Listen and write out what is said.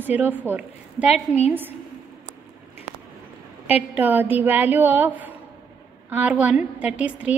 04. That means at the value of R1, that is 3